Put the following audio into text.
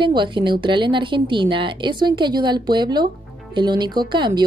Lenguaje neutral en Argentina, ¿eso en qué ayuda al pueblo? El único cambio.